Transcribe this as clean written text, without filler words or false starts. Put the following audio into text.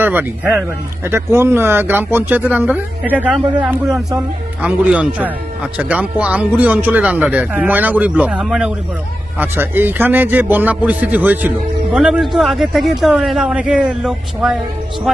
বাড়ি। হ্যাঁ, বাড়ি। এটা কোন গ্রাম পঞ্চায়েতের আন্ডারে? এটা গ্রাম পঞ্চায়েত আমগুড়ি অঞ্চল। আমগুড়ি অঞ্চল। হ্যাঁ। আচ্ছা, আমগুড়ি অঞ্চলের আন্ডারে আর কি, ময়নাগুড়ি ব্লক। হ্যাঁ, ময়নাগুড়ি ব্লক। আচ্ছা, এইখানে যে বন্যা পরিস্থিতি হয়েছিল, বন্যা তো আগে থেকে তো এরা অনেকে লোক সবাই সবাই।